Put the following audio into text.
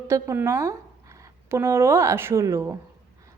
গুরুত্বপূর্ণ 15 আর 16।